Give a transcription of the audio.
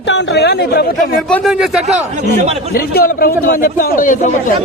ఉంటారు కదా నీ ప్రభుత్వం. నిర్బంధం చేస్తే ఎట్లా? నిరుద్యోగుల ప్రభుత్వం అని చెప్తా ఉంటుంది ఈ ప్రభుత్వం.